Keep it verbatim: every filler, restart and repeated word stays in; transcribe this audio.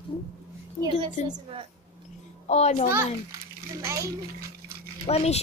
Yeah, this isn't it. Oh no, man. The main. Let me.